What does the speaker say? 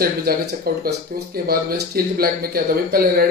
पे जाकर चेकआउट कर सकते हो। उसके बाद भाई स्टील्थ ब्लैक में क्या था भाई, पहले रेड।